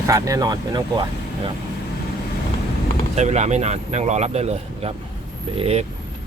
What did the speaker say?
ขาดแน่นอนไม่ต้องกลัวนะครับ ใช้เวลาไม่นานนั่งรอรับได้เลยนะครับเบรก